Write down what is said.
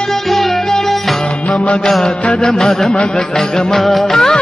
മമഗാധ മദ മഗ സഗമ.